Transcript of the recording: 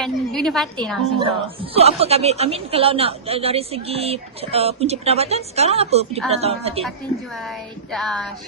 Dunia Fatin lah macam tu. So apa kami, I mean, kalau nak dari segi punca pendapatan sekarang, apa punca pendapatan Fatin? Fatin jual.